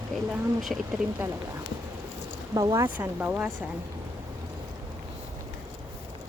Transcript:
Kailangan mo siya i-trim talaga. Bawasan, bawasan.